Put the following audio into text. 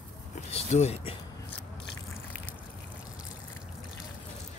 Let's do it.